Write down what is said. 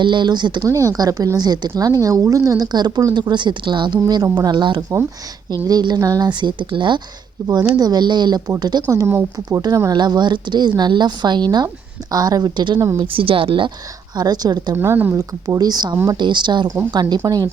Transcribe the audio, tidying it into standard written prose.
வெள்ளை எள்ளும் சேர்த்துக்கலாம், நீங்கள் கருப்பு எள்ளும் சேர்த்துக்கலாம். நீங்கள் உளுந்து வந்து கருப்பு உளுந்து கூட சேர்த்துக்கலாம், அதுவுமே ரொம்ப நல்லாயிருக்கும். என்கிட்ட இல்லைனால நான் சேர்த்துக்கல. இப்போ வந்து இந்த வெள்ளை எள்ளை போட்டுட்டு கொஞ்சமாக உப்பு போட்டு நம்ம நல்லா வறுத்துட்டு இது நல்லா ஃபைனாக ஆற விட்டுட்டு நம்ம மிக்ஸி ஜாரில் அரைச்சி எடுத்தோம்னா நம்மளுக்கு பொடி செம்ம டேஸ்ட்டாக இருக்கும். கண்டிப்பாக நீங்கள்.